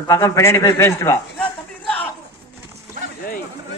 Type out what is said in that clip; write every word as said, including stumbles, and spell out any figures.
பக்கம் பின்னாடி போய் பேசிட்டு வா.